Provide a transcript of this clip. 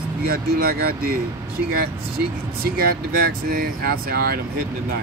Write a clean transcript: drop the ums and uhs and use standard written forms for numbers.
You gotta do like I did. She got the vaccine. I said, all right, I'm hitting tonight.